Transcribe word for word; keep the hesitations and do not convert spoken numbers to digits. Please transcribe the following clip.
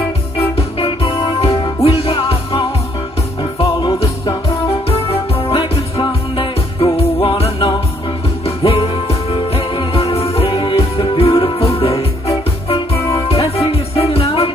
We'll drive on and follow the sun, making Sunday go on and on. Hey, hey, hey, it's a beautiful day. Let's see you singing now.